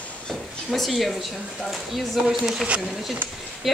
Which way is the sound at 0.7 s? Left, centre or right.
Centre.